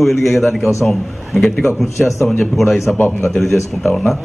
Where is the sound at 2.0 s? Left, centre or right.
Centre.